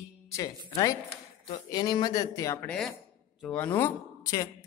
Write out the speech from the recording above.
છે, રાઈટ? તો એની મદદથી આપણે જોવાનું છે.